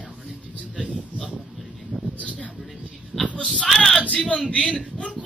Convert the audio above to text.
हाम्रो निम्ति जिन्दगी अर्पण गरिदिन्, जसले हाम्रो निम्ति आफ्नो सारा जीवन दिइन्, उनको।